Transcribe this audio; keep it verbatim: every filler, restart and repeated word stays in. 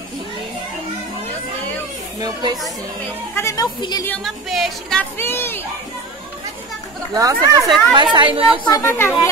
Meu Deus. Meu peixinho. Cadê meu filho? Ele ama peixe. Davi! Nossa, você vai sair no YouTube, viu?